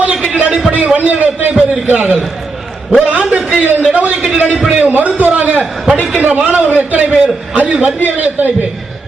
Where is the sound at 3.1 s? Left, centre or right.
Right.